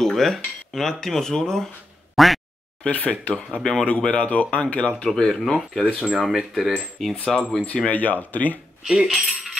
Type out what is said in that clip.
Dove? Un attimo solo. Perfetto, abbiamo recuperato anche l'altro perno che adesso andiamo a mettere in salvo insieme agli altri. E